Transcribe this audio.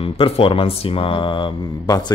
performansima, baca.